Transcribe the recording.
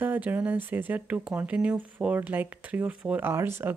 The general anesthesia to continue for like 3 or 4 hours.